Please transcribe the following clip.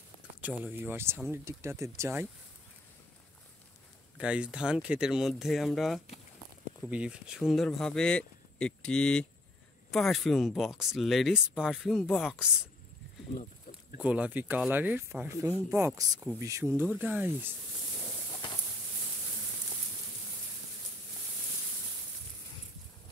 চলো ভিউয়ার্স, সামনের দিকটাতে যাই। গাইস, ধান ক্ষেতের মধ্যে আমরা খুবই সুন্দরভাবে একটি perfume box, ladies perfume box, গোলাপি কালারের পারফিউম বক্স, খুবই সুন্দর গাইস।